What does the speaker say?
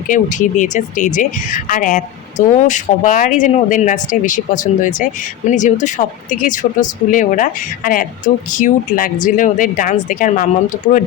উঠিয়ে দিয়েছে স্টেজে। আর এত সবারই যেন ওদের নাচটাই বেশি পছন্দ হয়েছে, মানে যেহেতু সব থেকে ছোটো স্কুলে ওরা, আর এত কিউট লাগছিল ওদের ডান্স দেখে। আর মাম্মাম তো পুরো।